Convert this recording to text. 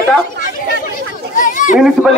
Municipal.